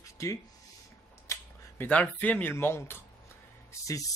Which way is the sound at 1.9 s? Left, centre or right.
Centre.